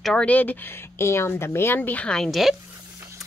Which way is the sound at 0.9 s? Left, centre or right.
Left.